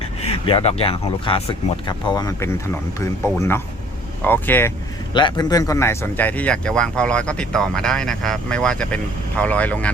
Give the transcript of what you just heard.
เดี๋ยวดอกยางของลูกค้าสึกหมดครับ เพราะว่ามันเป็นถนนพื้นปูนเนาะ โอเค และเพื่อนๆคนไหนสนใจที่อยากจะวางเพลาลอยก็ติดต่อมาได้นะครับ ไม่ว่าจะเป็นเพลาลอยโรงงาน